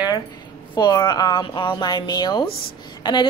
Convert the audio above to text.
For all my meals. And I